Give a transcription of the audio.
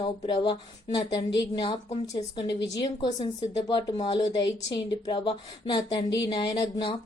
ప్రభా. నా తండ్రి, జ్ఞాపకం చేసుకోండి. విజయం కోసం సిద్ధపాటు మాలో దయచేయండి ప్రభా. నా తండ్రి నాయన, జ్ఞాపకం.